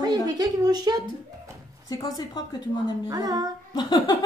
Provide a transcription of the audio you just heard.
Il y a quelqu'un qui va aux chiottes. C'est quand c'est propre que tout le monde aime bien. Voilà.